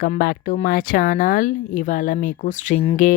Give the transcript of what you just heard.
Welcome back to my channel. ఇవాళ మీకు.